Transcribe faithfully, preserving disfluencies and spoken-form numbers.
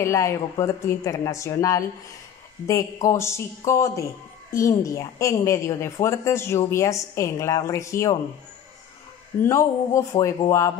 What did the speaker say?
El aeropuerto internacional de Kozhikode, India, en medio de fuertes lluvias en la región. No hubo fuego a